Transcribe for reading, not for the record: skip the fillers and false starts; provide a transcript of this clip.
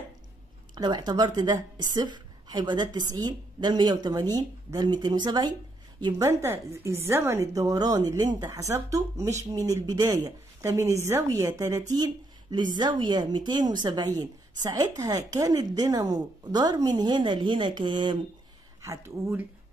لو اعتبرت ده الصفر هيبقى ده 90، ده 180، ده 270. يبقى انت الزمن الدوران اللي انت حسبته مش من البداية، ده من الزاوية 30 للزاوية 270. ساعتها كان الدينامو دار من هنا لهنا كام؟ هتقول.